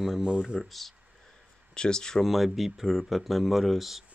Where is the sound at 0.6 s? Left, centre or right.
Centre.